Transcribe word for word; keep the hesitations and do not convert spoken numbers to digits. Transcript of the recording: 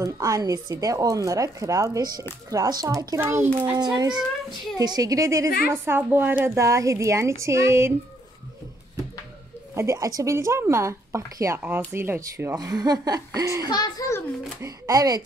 Annesi de onlara Kral ve Kral Şakir almış. Teşekkür ederiz Masal bu arada hediyen için. Hadi açabilecek mi? Bak ya ağzıyla açıyor. Çıkartalım mı? Evet.